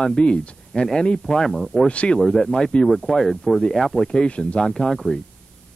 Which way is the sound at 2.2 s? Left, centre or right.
Centre.